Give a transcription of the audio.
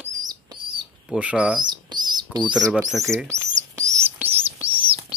পোষা কবুতরের বাচ্চাকে।